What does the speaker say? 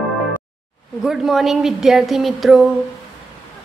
Good morning વિદ્યાર્થી મિત્રો.